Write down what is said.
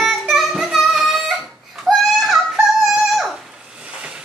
哒哒哒！哇，好酷！